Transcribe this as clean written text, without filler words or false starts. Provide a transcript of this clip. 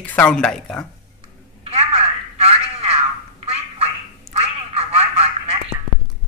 एक साउंड आएगा।